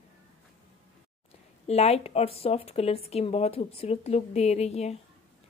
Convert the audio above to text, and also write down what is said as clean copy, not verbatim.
Light और soft colour scheme बहुत खूबसूरत लुक दे रही है।